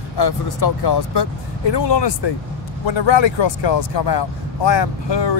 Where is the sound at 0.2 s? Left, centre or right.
Left.